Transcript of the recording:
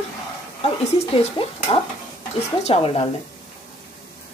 अब इसी स्टेज पे आप इसमें चावल डाल दें।